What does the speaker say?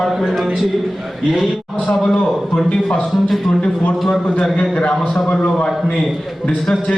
Department నుంచి ఏ సభలో 21st నుంచి 24th వరకు జరిగే గ్రామ సభల్లో వాటిని డిస్కస్.